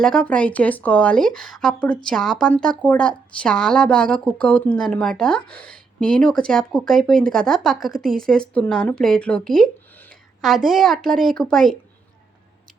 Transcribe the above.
మెల్లగా ఫ్రై చేసుకోవాలి. అప్పుడు చేప అంతా కూడా చాలా బాగా కుక్ అవుతుందన్నమాట. నేను ఒక చేప కుక్ అయిపోయింది కదా, పక్కకు తీసేస్తున్నాను ప్లేట్లోకి. అదే అట్ల రేకుపై.